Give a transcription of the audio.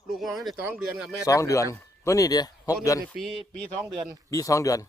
ลูกงองได้ 2 เดือนครับแม่ 2 เดือน ตัวนี้เด้ 6 เดือน ตัวนี้ปี 2 เดือน ปี 2 เดือน